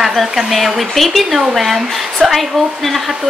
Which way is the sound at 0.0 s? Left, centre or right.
Centre.